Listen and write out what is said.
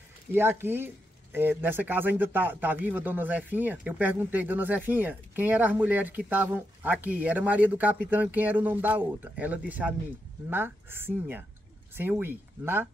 E aqui, nessa casa ainda tá viva Dona Zefinha. Eu perguntei, Dona Zefinha, quem eram as mulheres que estavam aqui? Era Maria do Capitão e quem era o nome da outra? Ela disse a mim, Nacinha, sem o I,